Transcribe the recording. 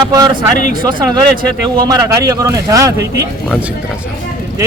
પર શારીરિક શોષણ કરે છે તેવું અમારા કાર્યકરોને જાણ થઈ હતી. માનસિક ત્રાસ.